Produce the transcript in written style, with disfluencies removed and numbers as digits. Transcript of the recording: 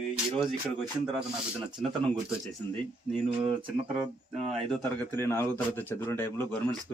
ఈ రోజు ఇక్కడికి వచ్చిన తర్వాత నాకు నా చిన్నతనం గుర్తొచ్చేసింది. నేను చిన్న తరగతి 5వ తరగతి 4వ తరగతి చదివిన టైంలో గవర్నమెంట్ స్కూల్.